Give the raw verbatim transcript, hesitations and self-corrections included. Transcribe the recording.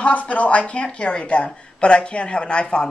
Hospital, I can't carry a gun, but I can have a knife on.